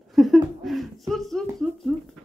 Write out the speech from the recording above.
Sut, sut, sut, sut.